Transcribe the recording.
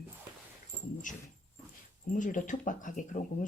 고무줄도 투박하게 그런 고무줄.